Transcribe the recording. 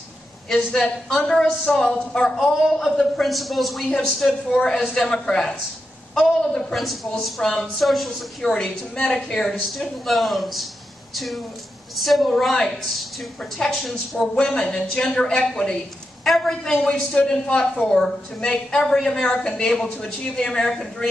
Is that under assault are all of the principles we have stood for as Democrats. All of the principles from Social Security to Medicare to student loans to civil rights to protections for women and gender equity. Everything we've stood and fought for to make every American be able to achieve the American dream.